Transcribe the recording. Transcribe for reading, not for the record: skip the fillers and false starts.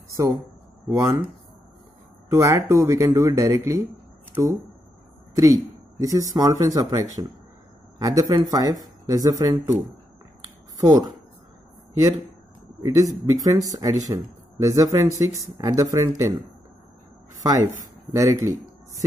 So 1, to add 2 we can do it directly, 2, 3. This is small friend subtraction. Add the friend 5, less the friend 2, 4. Here it is big friend's addition. Less the friend 6, add the friend 10, 5 directly.